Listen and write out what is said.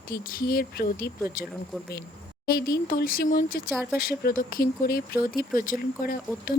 একটি ঘিয়ের প্রদীপ প্রজ্বলন করবেন। এই দিন তুলসী মঞ্চের চারপাশে প্রদক্ষিণ করে প্রদীপ প্রজ্বলন করা অত্যন্ত।